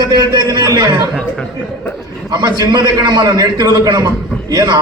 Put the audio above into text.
ಕತೆ ಹೇಳ್ತಾ ಇದ್ದೀನಿ ಇಲ್ಲಿ. ಅಮ್ಮ, ಸಿನಿಮಾದೇ ಕಣಮ್ಮ ನಾನು ಹೇಳ್ತಿರೋದು ಕಣಮ್ಮ. ಏನು?